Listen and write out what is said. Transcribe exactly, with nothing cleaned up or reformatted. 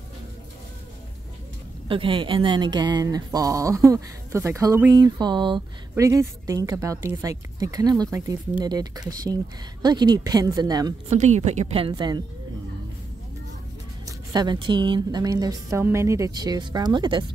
Okay, and then again, fall. So it's like Halloween, fall. What do you guys think about these? Like, they kinda look like these knitted cushion. I feel like you need pins in them. Something you put your pins in. Mm. seventeen. I mean, there's so many to choose from. Look at this.